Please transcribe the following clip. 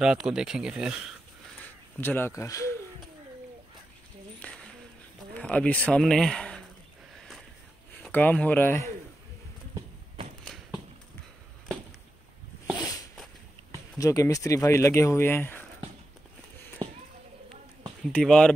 रात को देखेंगे फिर जलाकर। अभी सामने काम हो रहा है जो कि मिस्त्री भाई लगे हुए हैं। दीवार।